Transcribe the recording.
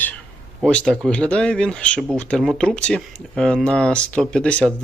Ось так виглядає він. Ще був в термотрубці на 150.